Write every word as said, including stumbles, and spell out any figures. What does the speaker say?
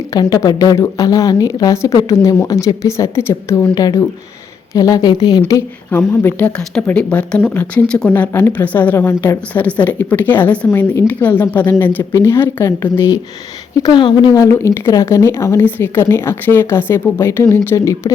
కంటపడ్డాడు. అలా అని రాసి పెట్టుందేమో అని చెప్పి సత్య చెప్తూ ఉంటాడు. ఎలాగైతే ఏంటి, అమ్మ బిడ్డ కష్టపడి భర్తను రక్షించుకున్నారు అని ప్రసాదరావు అంటాడు. సరే సరే, ఇప్పటికే ఆలస్యమైంది, ఇంటికి వెళ్దాం పదండి అని చెప్పి నిహారిక అంటుంది. ఇక అవని వాళ్ళు ఇంటికి రాగానే అవని శ్రీకర్ని అక్షయ కాసేపు బయట నుంచోండి, ఇప్పుడే.